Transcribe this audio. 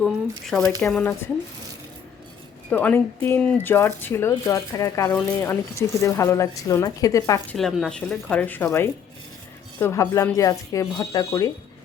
সবাই কেমন আছেন? তো অনেক দিন জ্বর ছিল, জ্বর থাকার কারণে অনেক কিছু খেতে ভালো লাগছিল না, খেতে পারছিলাম না আসলে ঘরের সবাই। তো ভাবলাম যে আজকে ভর্তা করি।